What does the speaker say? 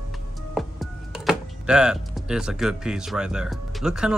That is a good piece right there. Look kind of